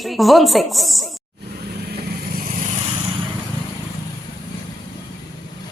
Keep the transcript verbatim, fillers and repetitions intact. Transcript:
one six.